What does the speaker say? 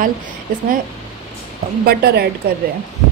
इसमें butter add कर रहे हैं।